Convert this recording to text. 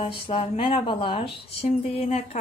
Arkadaşlar merhabalar. Şimdi yine